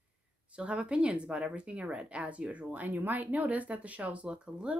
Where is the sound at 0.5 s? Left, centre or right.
Centre.